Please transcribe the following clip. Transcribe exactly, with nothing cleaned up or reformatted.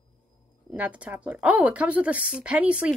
Not the top loader. Oh, it comes with a penny sleeve.